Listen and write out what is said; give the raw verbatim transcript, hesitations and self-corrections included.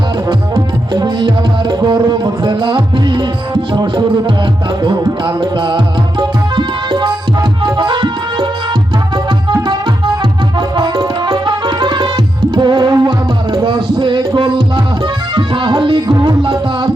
তুমি আমার গরম জেলাপি, শ্বশুর বেটা দোকানদার। বউ আমার রসে গোল্লা, শাহলি গুলা।